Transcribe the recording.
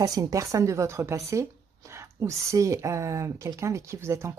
Ça, c'est une personne de votre passé ou c'est quelqu'un avec qui vous êtes en